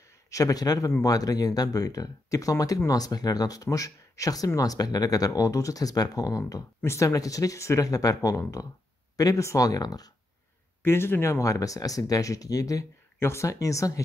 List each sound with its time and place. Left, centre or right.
0.3 s speech: left
6.8 s speech: left
10.8 s speech: left
11.4 s speech: left
13.2 s speech: left